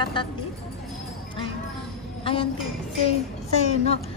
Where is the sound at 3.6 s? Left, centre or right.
Left.